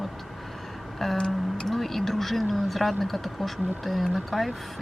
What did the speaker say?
От. Ну і дружиною зрадника також бути на кайф.